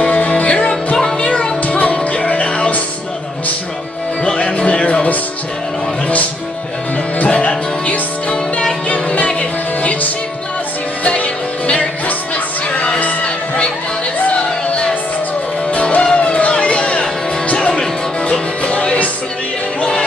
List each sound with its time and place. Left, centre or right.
0.0 s music: left
4.4 s music: left
7.2 s music: left
11.1 s music: left
17.6 s music: centre
18.2 s music: left